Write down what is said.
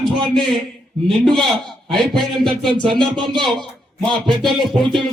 నిండుగా అయిపోయినంత సందర్భంలో మా పెద్దలు పూజలు.